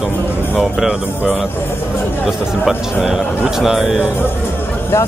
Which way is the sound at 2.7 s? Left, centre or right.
Centre.